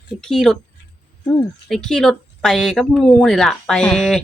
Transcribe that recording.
ได้ขี่รถ ได้ขี่รถไปกับหมู่นี่ล่ะ ไป ค่ะ